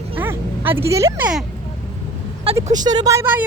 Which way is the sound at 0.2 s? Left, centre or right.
Right.